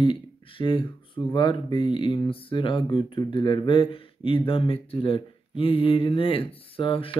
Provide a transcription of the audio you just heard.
Şehsuvar Bey'i Mısır'a götürdüler ve idam ettiler. Yerine.